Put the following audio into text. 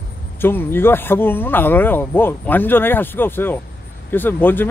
좀 이거 해보면 알아요. 뭐 완전하게 할 수가 없어요. 그래서 먼저.